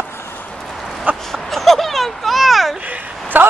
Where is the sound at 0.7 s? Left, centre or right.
Centre.